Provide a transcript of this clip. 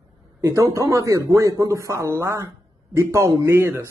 Então toma vergonha quando falar de Palmeiras.